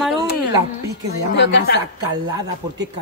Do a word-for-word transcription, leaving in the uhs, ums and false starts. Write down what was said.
La pique se llama masa calada. ¿Por qué calada?